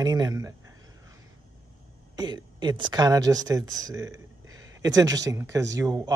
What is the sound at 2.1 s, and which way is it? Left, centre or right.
Speech, centre.